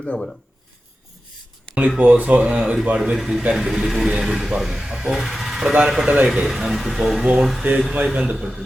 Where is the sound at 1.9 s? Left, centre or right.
Right.